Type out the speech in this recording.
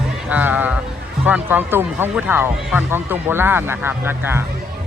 ฟ้อนกองตุ่มของผู้เฒ่าฟ้อนกองตุ่มโบราณนะครับ แล้วก็